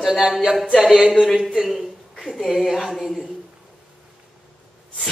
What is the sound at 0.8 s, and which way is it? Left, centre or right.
Speech, centre.